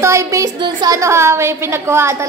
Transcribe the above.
Ito ay based dun sa ano ha, may pinagkuha.